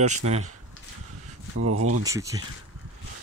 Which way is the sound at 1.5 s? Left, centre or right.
Right.